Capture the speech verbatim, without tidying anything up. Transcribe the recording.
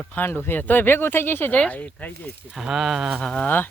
ફાંડું છે તોય ભેગું થઈ જશે જયેશ. હા, એ થઈ જશે. હા.